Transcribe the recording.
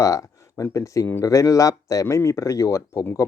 มันเป็นสิ่งเร้นลับแต่ไม่มีประโยชน์ผมก็